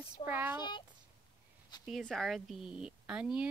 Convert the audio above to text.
Sprout. These are the onion.